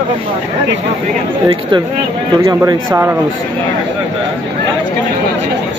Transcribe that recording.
Ikkita turgan birinchi sarig'imiz.